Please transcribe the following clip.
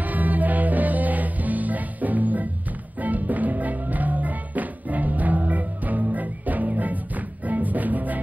(no speech)